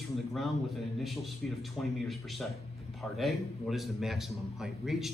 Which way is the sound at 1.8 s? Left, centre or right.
Centre.